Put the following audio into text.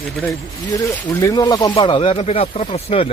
ഇവിടെ ഈ ഒരു ഉള്ളിൽ നിന്നുള്ള കൊമ്പാണ്, അത് കാരണം പിന്നെ അത്ര പ്രശ്നമില്ല.